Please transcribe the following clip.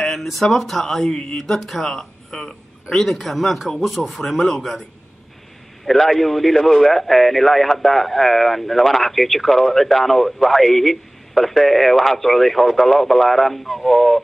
Sababta ay dadka ciidanka ammaanka ugu soo fureen ma la ogaaday? Ilaa iyo weli lama oga, ilaa iyo hadda lamana xaqiijin karo cidaano waxa ay yihiin, balse waxaa socday howlgallo ballaaran oo.